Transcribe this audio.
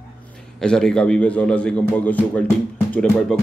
Esa rica vive sola, sin un poco su jardín. Su.